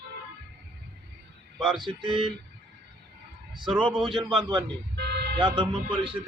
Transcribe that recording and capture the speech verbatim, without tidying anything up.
बार्शीतील सर्व बहुजन बांधवांनी या धम्म परिषदे.